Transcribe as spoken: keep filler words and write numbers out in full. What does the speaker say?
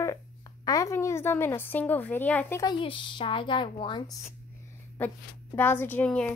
I haven't used them in a single video. I think I used Shy Guy once, but Bowser Junior